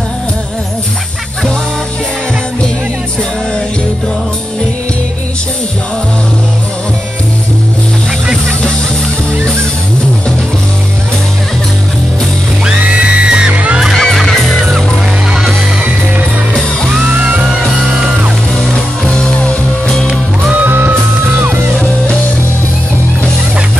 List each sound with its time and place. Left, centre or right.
12.8 s music: right
13.9 s music: centre
17.0 s music: right
17.4 s music: right
19.0 s music: left
20.6 s music: right